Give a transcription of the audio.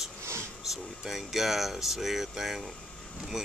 So we thank God. So everything went.